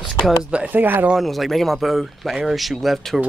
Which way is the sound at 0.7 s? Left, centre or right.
Right.